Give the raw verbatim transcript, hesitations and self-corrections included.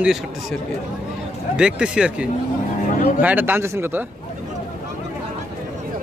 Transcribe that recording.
জিজ্ঞেস করতেছি আর কি, দেখতেছি আর কি। ভাই, এটার দাম চাচ্ছেন কত?